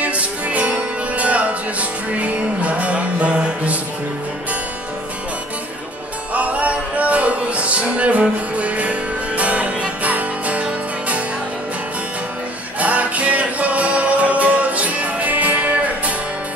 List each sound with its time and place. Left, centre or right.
0.0 s music: right
6.3 s music: right
12.7 s music: right